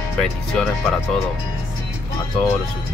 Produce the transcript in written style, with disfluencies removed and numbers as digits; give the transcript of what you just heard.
Bendiciones para todos, a todos los.